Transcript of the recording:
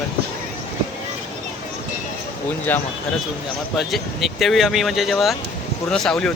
ऊन जाम आहे, खरंच ऊन जाम आहे. म्हणजे निघते वेळी आम्ही म्हणजे जेव्हा पूर्ण सावली होती.